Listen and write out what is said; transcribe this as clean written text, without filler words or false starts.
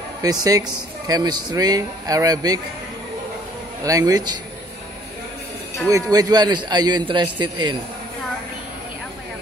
Physics, chemistry, Arabic, language. Which one are you interested in? Healthy, apa ya?